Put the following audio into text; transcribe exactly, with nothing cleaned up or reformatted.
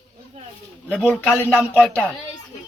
লেবুল কালীর নাম কয়টা?